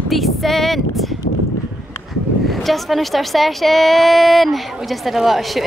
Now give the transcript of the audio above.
Decent. Just finished our session. We just did a lot of shooting.